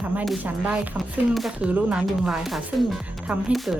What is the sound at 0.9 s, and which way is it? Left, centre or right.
Speech, centre.